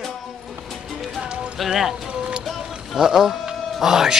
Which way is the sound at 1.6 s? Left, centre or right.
Centre.